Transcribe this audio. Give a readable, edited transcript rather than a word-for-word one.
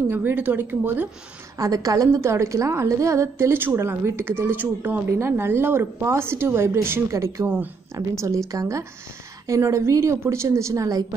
நீங்கள் வீடு துடைக்கும் போது அதை கலந்து துடைக்கலாம், அல்லது அதை தெளிச்சு விடலாம். வீட்டுக்கு தெளிச்சு விட்டோம் அப்படின்னா நல்ல ஒரு பாசிட்டிவ் வைப்ரேஷன் கிடைக்கும் அப்படின்னு சொல்லியிருக்காங்க. என்னோடய வீடியோ பிடிச்சிருந்துச்சுன்னா லைக்.